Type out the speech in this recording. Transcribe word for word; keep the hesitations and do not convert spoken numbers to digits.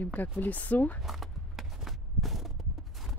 Как в лесу.